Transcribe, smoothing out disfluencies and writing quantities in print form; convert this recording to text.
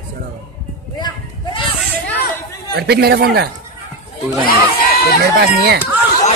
अर्पित मेरा फोन कहाँ है? तू ही बना ले। मेरे पास नहीं है।